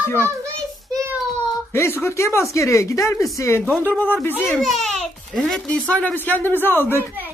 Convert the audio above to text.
Fazla istiyor. Hey Squid Game askeri, gider misin? Dondurmalar bizim. Evet. Evet, Nisa'yla biz kendimize aldık. Evet.